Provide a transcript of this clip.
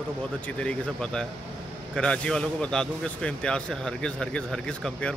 तो बहुत अच्छी तरीके से पता है। कराची वालों को बता दूं कि इसको इम्तियाज़ से हरगिज़ हरगिज़ हरगिज़ कंपेयर।